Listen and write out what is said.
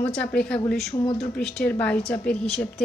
সমচাপ রেখাগুলি সমুদ্রপৃষ্ঠের বায়ুচাপের হিসেব।